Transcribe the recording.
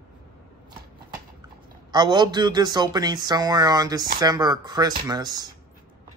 I will do this opening somewhere on December Christmas.